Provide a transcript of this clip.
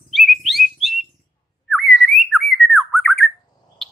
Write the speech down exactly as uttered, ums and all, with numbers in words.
(no speech)